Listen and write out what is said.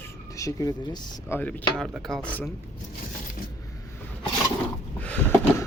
Teşekkür ederiz. Ayrı bir kenarda kalsın.